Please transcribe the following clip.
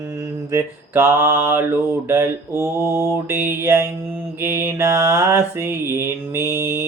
காலுடல் ஊடியங்கி நாசியின்.